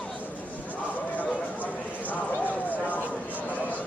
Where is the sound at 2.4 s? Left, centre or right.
Left.